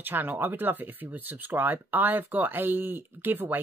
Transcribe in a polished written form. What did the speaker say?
Channel, I would love it if you would subscribe. I have got a giveaway.